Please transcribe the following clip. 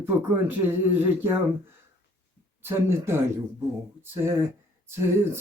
Покончить з життям. Це не та любов, це.